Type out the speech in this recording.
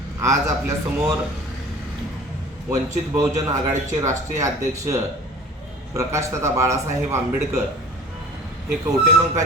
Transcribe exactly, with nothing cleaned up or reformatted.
आज आपल्यासमोर वंचित बहुजन आघाडीचे राष्ट्रीय अध्यक्ष प्रकाशदादा बाळासाहेब आंबेडकर हे कवठेमहांकाळ.